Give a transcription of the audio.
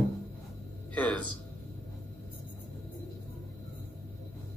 His.